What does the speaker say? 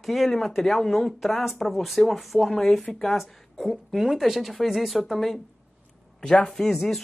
Aquele material não traz para você uma forma eficaz. Muita gente já fez isso, eu também já fiz isso.